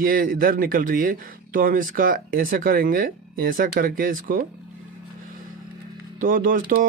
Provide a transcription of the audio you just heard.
ये इधर निकल रही है, तो हम इसका ऐसा करेंगे, ऐसा करके इसको। तो दोस्तों।